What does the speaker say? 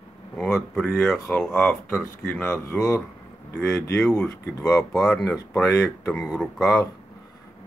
Вот приехал авторский надзор. Две девушки, два парня с проектом в руках.